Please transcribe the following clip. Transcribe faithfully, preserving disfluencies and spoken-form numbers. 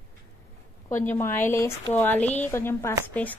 కొంచెం ఆయిల్ వేసుకోవాలి, కొంచెం పసుపు వేసుకోవాలి.